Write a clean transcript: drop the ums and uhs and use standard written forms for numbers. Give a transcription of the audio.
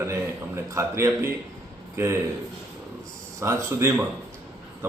અને અમને ખાતરી આપી કે સાંજ સુધીમાં.